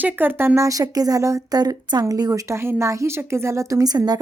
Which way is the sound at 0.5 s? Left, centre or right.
Right.